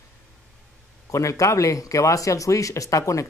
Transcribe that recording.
Con el cable que va hacia el switch está conectado.